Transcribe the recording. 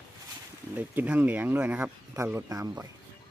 ได้กินทั้งเหนียงด้วยนะครับ ถ้ารดน้ำบ่อย